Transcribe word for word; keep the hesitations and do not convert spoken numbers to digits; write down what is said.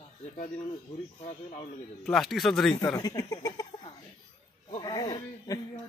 ଏଟା ଯଦି ମାନେ ଘୁରି ଖରାପ ହେଇଗଲା, ଆଉ ଲଗେଇଦେବି। ପ୍ଲାଷ୍ଟିକ ସର୍ଜରୀ ତାର।